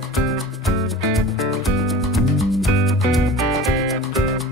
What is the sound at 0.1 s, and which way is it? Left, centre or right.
Music, centre.